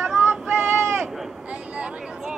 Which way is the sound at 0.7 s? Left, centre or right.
Right.